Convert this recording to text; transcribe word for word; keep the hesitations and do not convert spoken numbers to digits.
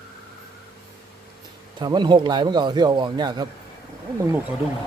ถ้ามันหกหลายมันก็เอาที่เอาออกยากครับโอ้มึงลูกเขาดุ้ง